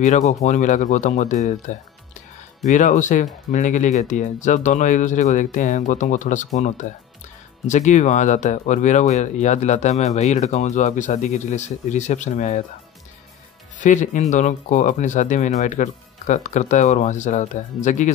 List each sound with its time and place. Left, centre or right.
0.0 s speech: left
13.7 s speech: left